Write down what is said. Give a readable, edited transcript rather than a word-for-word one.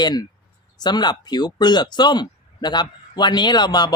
น สำหรับผิวเปลือกส้มนะครับ วันนี้เรามา